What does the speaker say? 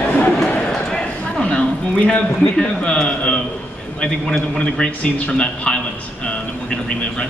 I don't know. Well, we have I think one of the great scenes from that pilot that we're going to relive right.